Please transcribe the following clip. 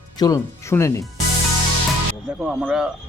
চলুন শুনে নিন। দেখো, আমরা